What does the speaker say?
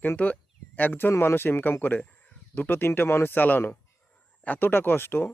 কিন্তু একজন মানুষ ইনকাম করে দুটো তিনটে মানুষ চালানো এতটা কষ্ট।